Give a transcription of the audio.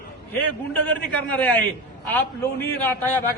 हे गुंडगर्दी करणारे आहे. आप लोणी राहता या भागात.